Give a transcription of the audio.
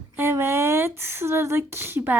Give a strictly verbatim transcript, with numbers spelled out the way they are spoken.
Evet, sıradaki.